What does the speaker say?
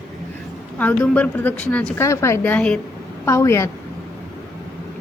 औदुंबर प्रदक्षिणाचे काय फायदे आहेत पाहूयात.